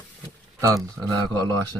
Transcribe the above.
Done, and now I've got a license.